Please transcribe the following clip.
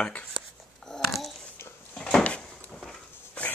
Back.